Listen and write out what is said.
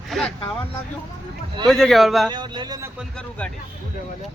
ખાવાનું લાવજો. કોઈ જગ્યા બાબા? લઈ લે ને, બંધ કરું ગાડી.